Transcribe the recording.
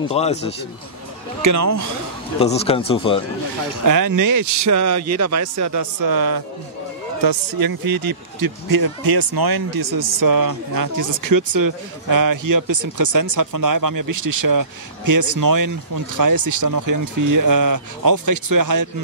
30. Genau. Das ist kein Zufall. Nee, jeder weiß ja, dass irgendwie die PS9, dieses Kürzel hier ein bisschen Präsenz hat. Von daher war mir wichtig, PS9 und 30 dann noch irgendwie aufrecht zu erhalten.